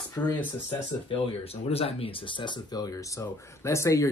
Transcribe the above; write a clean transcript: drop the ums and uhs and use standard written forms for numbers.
Experience successive failures. And what does that mean, successive failures? So let's say you're